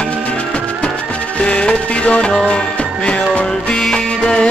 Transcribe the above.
Te pido no me olvides.